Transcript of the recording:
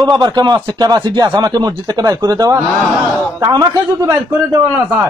বাবার কেমন আছে ক্যাপাসিটি আছে আমাকে মসজিদ থেকে বাইর করে দেওয়া? তা আমাকে যদি বাইর করে দেওয়া না যায়।